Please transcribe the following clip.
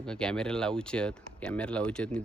Camera लावूचे आहेत, camera लावूचे आहेत.